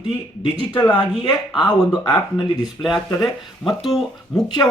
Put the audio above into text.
Digital ಆಗಿಯೇ ಆ ಒಂದು ಆ್ಯಪ್ನಲ್ಲಿ ಡಿಸ್ಪ್ಲೇ ಆಗ್ತದೆ. ಮತ್ತು ಮುಖ್ಯ.